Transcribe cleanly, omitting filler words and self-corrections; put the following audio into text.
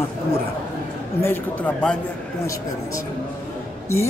Cura. O médico trabalha com a esperança. E